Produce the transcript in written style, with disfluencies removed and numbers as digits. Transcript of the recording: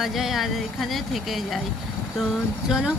যায় আর এখানে থেকে যায়। তো চলো।